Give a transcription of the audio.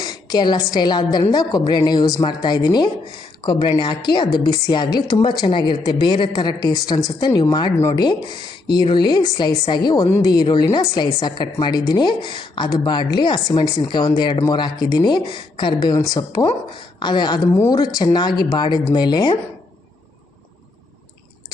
Kerala style ಆದ್ದರಿಂದ ಕೊಬ್ಬರಿ ಎಣ್ಣೆ ಯೂಸ್ ಮಾಡ್ತಾಯಿದ್ದೀನಿ. ಕೊಬ್ಬರಿ ಎಣ್ಣೆ ಹಾಕಿ ಅದು ಬಿಸಿ ಆಗಲಿ, ತುಂಬ ಚೆನ್ನಾಗಿರುತ್ತೆ, ಬೇರೆ ಥರ ಟೇಸ್ಟ್ ಅನಿಸುತ್ತೆ, ನೀವು ಮಾಡಿ ನೋಡಿ. ಈರುಳ್ಳಿ ಸ್ಲೈಸಾಗಿ, ಒಂದು ಈರುಳ್ಳಿನ ಸ್ಲೈಸಾಗಿ ಕಟ್ ಮಾಡಿದ್ದೀನಿ, ಅದು ಬಾಡಲಿ. ಹಸಿಮೆಣ್ಸಿನ್ಕಾಯಿ ಒಂದು 2-3 ಹಾಕಿದ್ದೀನಿ, ಕರಿಬೇವಿನ ಸೊಪ್ಪು, ಅದು ಮೂರು ಚೆನ್ನಾಗಿ ಬಾಡಿದ ಮೇಲೆ.